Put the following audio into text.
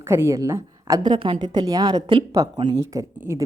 ಕರಿಯಲ್ಲ. ಅದ್ರ ಕಾಂಟಿತಲ್ಲಿ ಯಾರ ತಿಲ್ಪಾಕೋಣ ಈ ಕರಿ ಇದು.